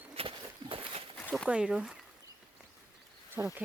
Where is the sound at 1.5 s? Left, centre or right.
Centre.